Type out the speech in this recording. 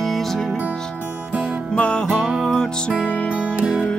My heart's in your